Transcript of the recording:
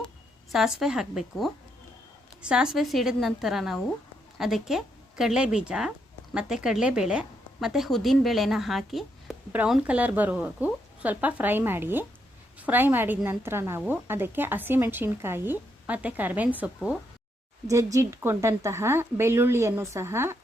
ಸಾಸಿವೆ ಹಾಕಬೇಕು. ಸಾಸಿವೆ ಸಿಡಿದ ನಂತರ ನಾವು ಅದಕ್ಕೆ ಕಡಲೆ ಬೀಜ ಮತ್ತು ಕಡಲೆಬೇಳೆ ಮತ್ತು ಉದ್ದಿನಬೇಳೆನ ಹಾಕಿ ಬ್ರೌನ್ ಕಲರ್ ಬರೋವರೆಗೂ ಸ್ವಲ್ಪ ಫ್ರೈ ಮಾಡಿ. ಫ್ರೈ ಮಾಡಿದ ನಂತರ ನಾವು ಅದಕ್ಕೆ ಹಸಿಮೆಣಸಿನ್ಕಾಯಿ ಮತ್ತು ಕರ್ಬೇವಿನ ಸೊಪ್ಪು, ಜಜ್ಜಿಟ್ಕೊಂಡಂತಹ ಬೆಳ್ಳುಳ್ಳಿಯನ್ನು ಸಹ.